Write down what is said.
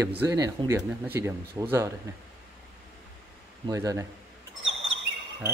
Điểm rưỡi này là không điểm nhé, nó chỉ điểm số giờ đây này. 10 giờ này. Đấy.